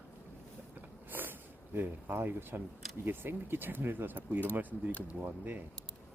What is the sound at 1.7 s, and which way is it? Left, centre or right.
Speech, right.